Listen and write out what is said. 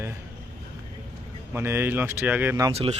মানে এই লঞ্চটি আগে নাম ছিল।